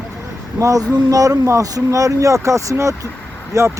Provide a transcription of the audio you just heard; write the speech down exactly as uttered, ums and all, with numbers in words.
Mazlumların, masumların yakasına yap.